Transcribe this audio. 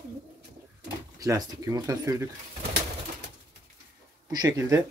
Plastik yumurta sürdük. Bu şekilde.